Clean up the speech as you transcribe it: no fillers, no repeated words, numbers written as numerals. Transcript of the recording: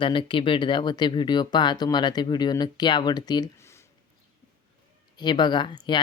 नक्की भेट द्या व ते व्हिडिओ पहा, तुम्हाला ते व्हिडिओ नक्की आवडतील. हे बघा, हे.